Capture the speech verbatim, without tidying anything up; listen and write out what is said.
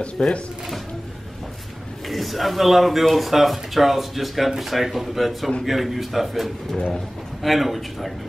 Space? It's, a lot of the old stuff, Charles, just got recycled a bit, so we're getting new stuff in. Yeah. I know what you're talking about.